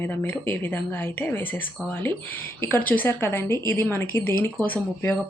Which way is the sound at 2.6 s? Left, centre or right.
Left.